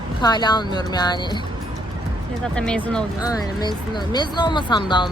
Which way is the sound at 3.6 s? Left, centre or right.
Centre.